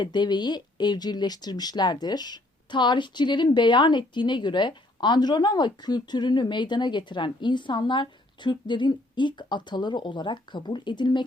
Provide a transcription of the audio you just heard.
Deveyi evcilleştirmişlerdir. Tarihçilerin beyan ettiğine göre Andronova kültürünü meydana getiren insanlar Türklerin ilk ataları olarak kabul edilmektedir.